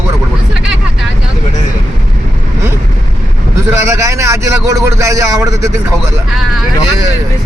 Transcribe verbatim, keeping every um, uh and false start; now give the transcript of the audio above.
गोड गोड. दुसरं काय खाता आजी? हं? दुसरं आता काय नाही, आजीला गोड गोड काय जे आवडतं ते तेच खाऊ घाला. हा. हे-